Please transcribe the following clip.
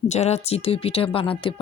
যারা চিতই পিঠা বানাতে